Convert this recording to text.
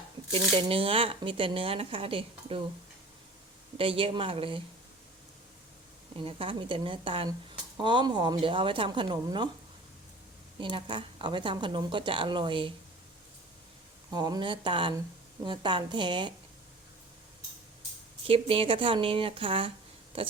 เป็นแต่เนื้อมีแต่เนื้อนะคะดิดู ได้เยอะมากเลย นี่นะคะ มีแต่เนื้อตาลหอมหอมเดี๋ยวเอาไปทำขนมเนาะ นี่นะคะ เอาไปทำขนมก็จะอร่อย หอมเนื้อตาล เนื้อตาลแท้ คลิปนี้ก็เท่านี้นะคะ ถ้า